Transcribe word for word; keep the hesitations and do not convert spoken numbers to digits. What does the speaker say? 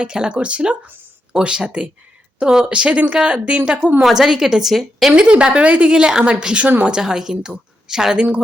খেলা করছিল ওর সাথে। তো সেদিনকার দিনটা খুব মজারই কেটেছে। এমনিতেই বাপের বাড়িতে গেলে আমার ভীষণ মজা হয়, কিন্তু সারাদিন।